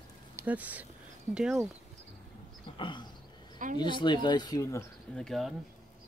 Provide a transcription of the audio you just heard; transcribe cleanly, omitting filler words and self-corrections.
That's dill. You just leave those few in the garden.